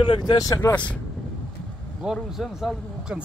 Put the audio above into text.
Gde se glasa? Gore u Zen zadrugu.